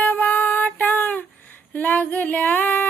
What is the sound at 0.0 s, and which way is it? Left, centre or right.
Female singing, left.